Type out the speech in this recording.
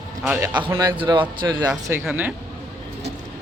আর এখনও এক জোড়া বাচ্চা যে আছে এখানে।